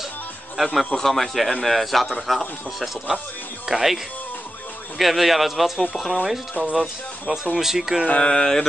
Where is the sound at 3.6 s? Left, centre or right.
Centre.